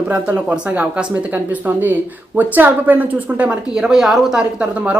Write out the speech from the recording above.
ప్రాంతాల్లో కొనసాగే అవకాశం అయితే కనిపిస్తోంది. వచ్చే అల్పపీడనం చూసుకుంటే మనకి 26వ తారీఖు తర్వాత మరో